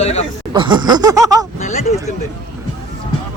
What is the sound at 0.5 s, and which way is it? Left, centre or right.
Chuckle, centre.